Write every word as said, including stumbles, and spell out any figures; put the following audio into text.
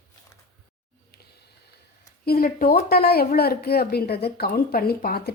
இதில் டோட்டலாக எவ்வளோ இருக்குது அப்படின்றத கவுண்ட் பண்ணி பார்த்துட்டு.